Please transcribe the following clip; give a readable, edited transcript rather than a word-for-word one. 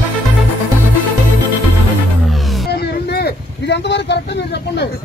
మీరుండి ఇది ఎంతవరకు కరెక్ట్ మీరు చెప్పండి.